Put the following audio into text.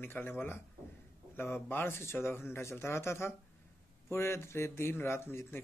निकालने वाला लगभग 12 से 14 घंटा चलता रहता था। पूरे दिन रात में जितने।